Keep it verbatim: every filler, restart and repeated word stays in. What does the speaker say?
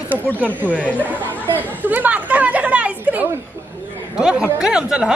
Support करतोय. तुम्ही मागताय माझ्याकडे आईस्क्रीम. तो हक्क आहे आमचा लहान.